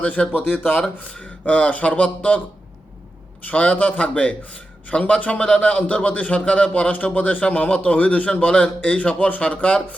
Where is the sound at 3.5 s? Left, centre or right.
Left.